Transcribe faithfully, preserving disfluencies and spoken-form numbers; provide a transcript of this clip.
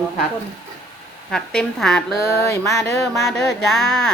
ผัก ผักเต็มถาดเลย มาเด้อมาเด้อจ้า